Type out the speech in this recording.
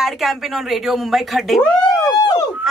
Ad campaign on Radio Mumbai Khadde.